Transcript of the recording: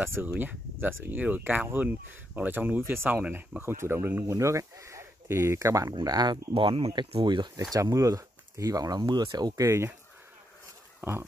Giả sử nhé, giả sử những cái đồi cao hơn hoặc là trong núi phía sau này này mà không chủ động được nguồn nước ấy, thì các bạn cũng đã bón bằng cách vùi rồi để chờ mưa rồi, thì hy vọng là mưa sẽ ok nhé. Đó.